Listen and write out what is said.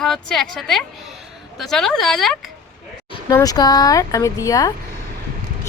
হচ্ছে একসাথে। তো চলো যাওয়া যাক। নমস্কার, আমি দিয়া।